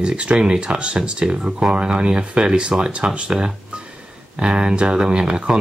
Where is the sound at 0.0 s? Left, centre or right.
Right.